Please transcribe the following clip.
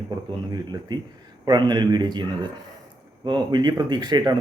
പുറത്ത് വന്ന് വീട്ടിലെത്തി. അപ്പോഴാണ് ഇങ്ങനെ ഒരു വീഡിയോ ചെയ്യുന്നത്. അപ്പോൾ വലിയ പ്രതീക്ഷയായിട്ടാണ്.